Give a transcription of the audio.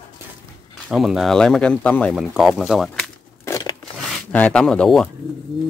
Đó, mình lấy mấy cái tấm này mình cột nè các bạn. Hai tấm là đủ rồi.